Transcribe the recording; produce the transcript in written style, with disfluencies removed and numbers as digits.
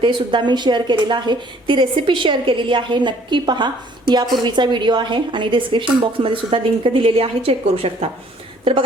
ते सुद्धा मी शेअर केलेलं आहे, ती रेसिपी शेअर केलेली आहे, नक्की पहा. यापूर्वीचा व्हिडिओ आहे आणि डिस्क्रिप्शन बॉक्समध्ये सुद्धा लिंक दिलेली आहे, चेक करू शकता. तर बघा.